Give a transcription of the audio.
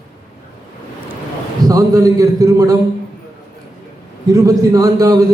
Santhalingar Thirumadam 24வது.